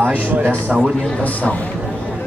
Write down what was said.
Abaixo dessa orientação.